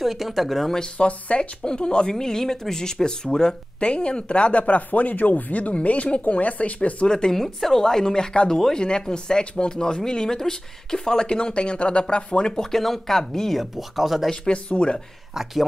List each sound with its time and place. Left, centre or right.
0.0 s speech: centre
0.9 s speech: left
1.6 s speech: left
2.1 s speech: centre
3.8 s speech: left
7.1 s speech: left
7.3 s speech: centre
7.7 s speech: centre; by 12.5 s left
12.7 s speech: centre
13.7 s speech: centre
14.5 s speech: left
15.3 s speech: centre